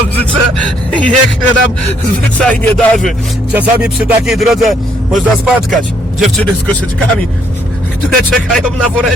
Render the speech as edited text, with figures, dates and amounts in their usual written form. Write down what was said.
Życzę i niech nam zwyczajnie darzy. Czasami przy takiej drodze można spotkać dziewczyny z koszyczkami, które czekają na woreczki.